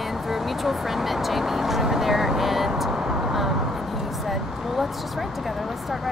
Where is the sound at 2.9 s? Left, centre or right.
Right.